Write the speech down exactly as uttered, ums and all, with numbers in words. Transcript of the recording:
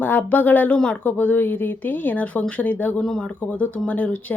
ಹಬ್ಬಗಳಲ್ಲೂ ಮಾಡ್ಕೋಬೋದು ಈ ರೀತಿ, ಏನಾದ್ರು ಫಂಕ್ಷನ್ ಇದ್ದಾಗೂ ಮಾಡ್ಕೋಬೋದು, ತುಂಬಾ ರುಚಿ.